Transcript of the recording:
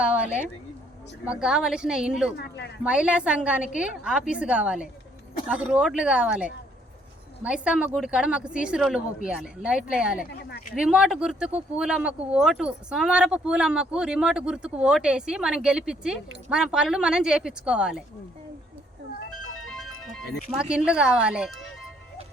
కావాలి, మాకు కావలసిన ఇండ్లు, మహిళా సంఘానికి ఆఫీసు కావాలి, మాకు రోడ్లు కావాలి, మైసమ్మ గుడి కాడ మాకు సీసీ రోడ్లు పోపియాలి, లైట్లు వేయాలి. రిమోట్ గుర్తుకు పూలమ్మకు ఓటు, సోమారపు పూలమ్మకు రిమోట్ గుర్తుకు ఓటేసి మనం గెలిపించి మన పనులు మనం చేపించుకోవాలి. మాకు ఇండ్లు కావాలి.